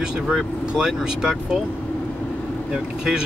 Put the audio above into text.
Usually very polite and respectful. Occasionally.